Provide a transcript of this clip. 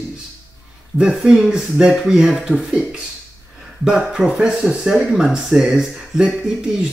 The things that we have to fix. But Professor Seligman says that it is